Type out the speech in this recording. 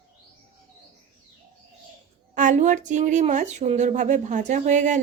আলু আর চিংড়ি মাছ সুন্দরভাবে ভাজা হয়ে গেলে।